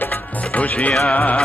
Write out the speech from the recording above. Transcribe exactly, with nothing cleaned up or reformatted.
হুঁশিয়ার।